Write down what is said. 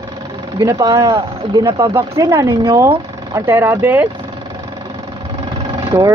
Ginapa-vaccine na ninyo anti-rabies? Sure.